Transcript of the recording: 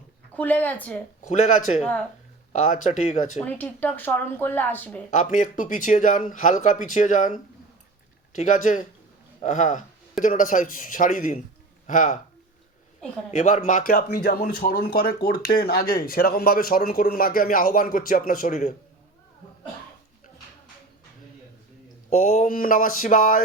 খুলে গেছে। খুলে গেছে? হ্যাঁ। আচ্ছা ঠিক আছে। উনি ঠিকঠাক স্মরণ করলে আসবে। আপনি একটু পিছিয়ে যান, হালকা পিছিয়ে যান, ঠিক আছে? হ্যাঁ, ওটা সারিয়ে দিন। হ্যাঁ, এখানে। এবার মাকে আপনি যেমন স্মরণ করতেন আগে, সেরকমভাবে স্মরণ করুন মাকে। আমি আহ্বান করছি আপনার শরীরে। ওম নমঃ শিবায়।